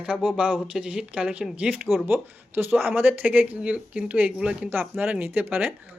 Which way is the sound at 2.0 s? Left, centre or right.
Right.